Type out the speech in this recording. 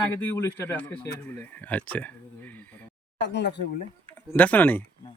আগে থেকে বলে স্টার্ট, আজকে শেষ বলে। আচ্ছা, আগুন লাগছে বলে। দেখছো না নি?